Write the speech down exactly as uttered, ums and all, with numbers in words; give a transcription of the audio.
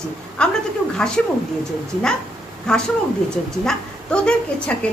আমরা তো কেউ ঘাসে মুখ দিয়ে চলছি না, ঘাসে মুখ দিয়ে চলছি না। তোদের কেচ্ছা।